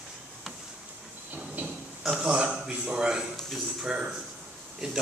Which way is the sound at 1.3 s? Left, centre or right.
Right.